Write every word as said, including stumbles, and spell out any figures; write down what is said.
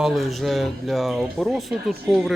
Але вже для опоросу тут коврик.